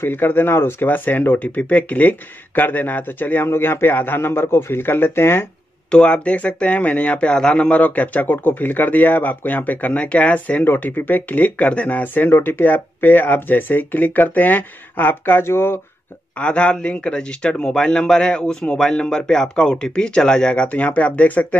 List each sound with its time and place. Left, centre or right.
0.0 s a man's voice: left
1.3 s speech: left
3.4 s a man's voice: left
5.9 s speech: left
10.7 s speech: left
15.4 s speech: left
16.3 s a man's voice: left